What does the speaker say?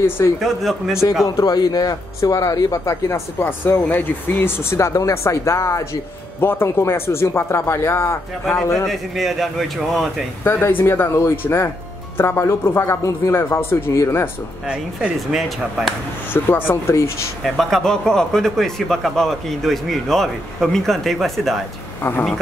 Todo documento. Você encontrou aí, né? Seu Arariba tá aqui na situação, né? Difícil, cidadão nessa idade, bota um comérciozinho pra trabalhar. Trabalhei até 10:30 da noite ontem. Até 10:30 da noite, né? Trabalhou pro vagabundo vir levar o seu dinheiro, né, senhor? É, infelizmente, rapaz. Situação triste. É, Bacabal, quando eu conheci Bacabal aqui em 2009, eu me encantei com a cidade. Uhum.